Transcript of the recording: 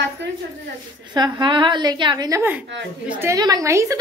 हाँ हाँ लेके आ गई ना मैं स्टेज में, वहीं से।